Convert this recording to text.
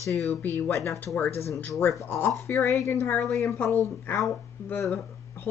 To be wet enough to where it doesn't drip off your egg entirely and puddle out the